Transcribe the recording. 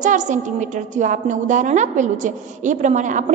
4 centimetre થયો. આપને ઉદાહરણ આપેલું છે એ પ્રમાણે આપણે.